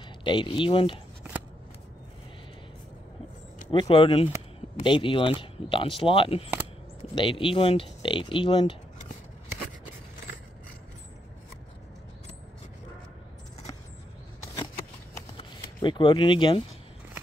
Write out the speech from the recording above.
Dave Eland, Rick Rhoden, Dave Eland, Don Slaught, Dave Eland, Dave Eland. Rick Rhoden again.